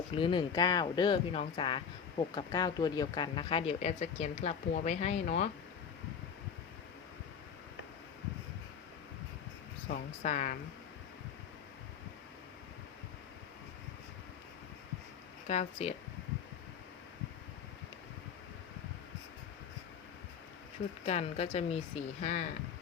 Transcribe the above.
หรือ 19 เด้อพี่น้องจ๋า6กับ 9 ตัวเดียวกันนะคะ เดี๋ยวแอดจะเขียนกลับหัวไว้ให้เนาะ23 97 ชุดกันก็จะมี 45